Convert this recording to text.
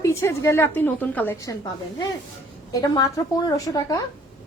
পিছিয়ে গেলে আপনি নতুন কালেকশন পাবেন। হ্যাঁ, এটা মাত্র 1500 টাকা।